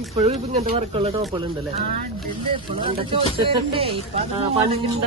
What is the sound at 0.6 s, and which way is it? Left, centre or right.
Speech, centre.